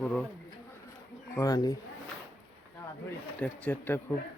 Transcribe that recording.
পুরো করানি। টেক্সচারটা খুব।